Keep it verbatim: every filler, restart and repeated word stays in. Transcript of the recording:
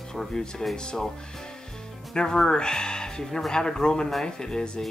For review today. So, never, if you've never had a Grohmann knife, it is a